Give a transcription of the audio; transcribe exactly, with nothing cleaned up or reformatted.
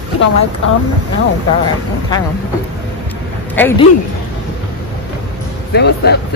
You don't like, um, oh God, okay. A D. Say what's up.